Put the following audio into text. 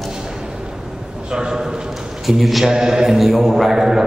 I'm sorry, sir. Can you check in the old record?